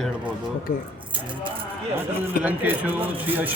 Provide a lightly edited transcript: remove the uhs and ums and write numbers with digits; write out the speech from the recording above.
ಹೇಳ್ಬೋದು. ಓಕೆ. ನಾಟಕದಲ್ಲಿ ಲಂಕೇಶು, ಸಿ.